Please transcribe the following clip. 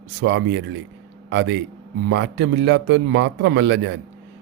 സ്വാമി അരുളി, അതെ, മാറ്റമില്ലാത്തവൻ മാത്രമല്ല ഞാൻ.